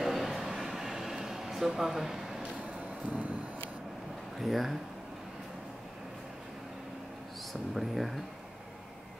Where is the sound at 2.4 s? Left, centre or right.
Right.